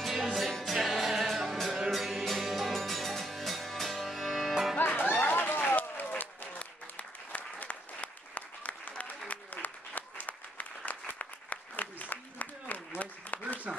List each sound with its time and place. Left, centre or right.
0.0 s music: centre
4.9 s run: left
5.8 s applause: left